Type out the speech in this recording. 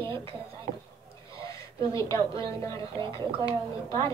Because I really don't really know how to play a recorder. I only bought